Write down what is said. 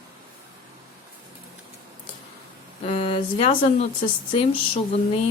Зв'язано це з цим, що вони.